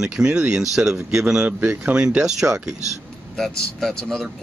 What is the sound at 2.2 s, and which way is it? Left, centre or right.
Speech, centre.